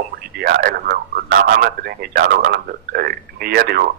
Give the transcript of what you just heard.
မ္ပဏီတွေက အဲ့လိုမျိုး လာဖမ်းမဲ့သတင်းတွေကြားလို့ အဲ့လိုမျိုး နေရပ်တွေကို